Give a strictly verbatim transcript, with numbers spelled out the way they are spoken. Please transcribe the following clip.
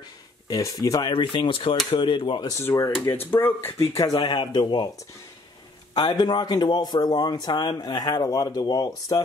If you thought everything was color-coded, well, this is where it gets broke because I have DeWalt. I've been rocking DeWalt for a long time, and I had a lot of DeWalt stuff.